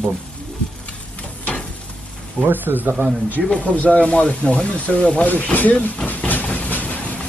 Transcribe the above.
وهسه اصدقائنا نجيب الخبزايه مالتنا وهم نسويها بهذا الشكل.